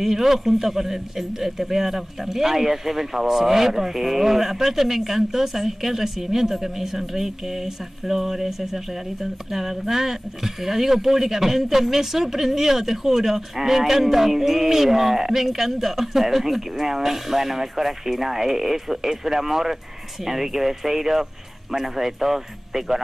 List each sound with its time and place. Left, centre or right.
0.0 s a man's voice: centre